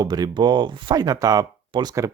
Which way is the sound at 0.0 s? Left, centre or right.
Right.